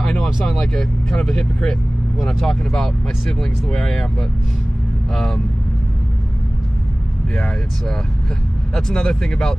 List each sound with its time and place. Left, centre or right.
0.0 s vehicle: centre
1.2 s speech: left
2.1 s speech: centre
8.7 s speech: centre